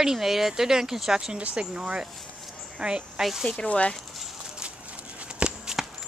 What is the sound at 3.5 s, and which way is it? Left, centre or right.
Speech, left.